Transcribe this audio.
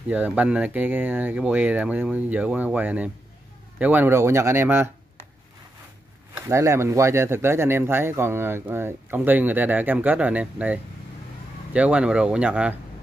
Giờ banh cái boe ra mới dở quay anh em. Chớ qua đồ của Nhật anh em ha. Đấy là mình quay cho thực tế cho anh em thấy, còn công ty người ta đã cam kết rồi anh em. Đây, chớ qua đồ của Nhật ha.